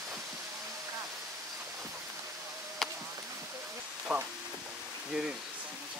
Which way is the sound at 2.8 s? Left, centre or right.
Centre.